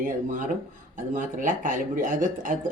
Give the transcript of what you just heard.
അത് മാറും. അതുമാത്രമല്ല തലമുടി അത്.